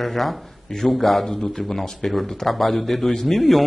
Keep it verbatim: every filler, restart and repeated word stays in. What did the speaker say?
Já, julgado do Tribunal Superior do Trabalho de dois mil e onze.